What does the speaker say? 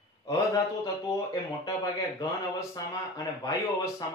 અધાતુ તત્વો એ મોટાભાગે ઘન અવસ્થામાં અને વાયુ અવસ્થામાં.